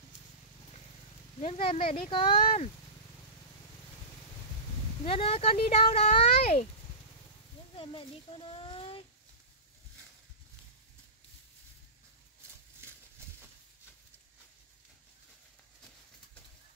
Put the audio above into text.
Duyên về mẹ đi con. Duyên ơi, con đi đâu đây? Duyên về mẹ đi con ơi.